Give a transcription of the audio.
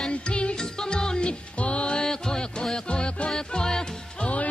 And pinks for money, coil, coil, coil, coil, coil, coil. All.